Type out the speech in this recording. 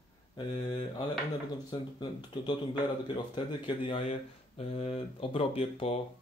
Ale one będą wrzucone do tumblera dopiero wtedy, kiedy ja je obrobię po.